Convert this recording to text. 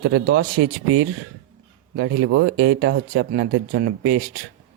10 এইচপির গাড়ি নেব, এইটা হচ্ছে আপনাদের জন্য বেস্ট।